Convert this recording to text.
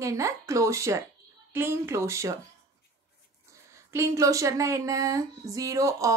என்ன? Closure, clean closure. Clean க்ளோஷர்னா என்ன? Zero.